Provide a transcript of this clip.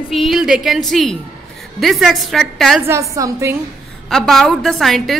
Feel, they can see. This extract tells us something about the scientists.